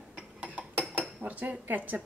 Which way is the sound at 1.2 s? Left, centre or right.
Right.